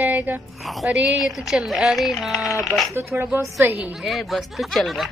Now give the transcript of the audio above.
जाएगा। अरे ये तो चल, अरे हाँ बस तो थोड़ा बहुत सही है, बस तो चल रहा।